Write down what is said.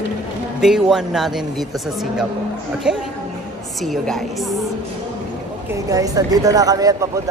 Day 1 natin dito sa Singapore. Okay? See you guys. Okay guys, nandito na kami at papunta.